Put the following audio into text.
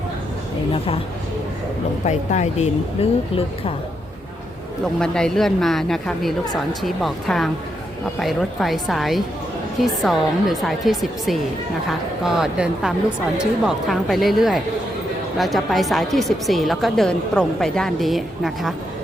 นี่นะคะ ลงไปใต้ดินลึกๆค่ะ ลงบันไดเลื่อนมานะคะ มีลูกศรชี้บอกทางว่าไปรถไฟสายที่ 2 หรือสายที่ 14 นะคะ ก็เดินตามลูกศรชี้บอกทางไปเรื่อยๆ เราจะไปสายที่ 14 แล้วก็เดินตรงไปด้านนี้นะคะ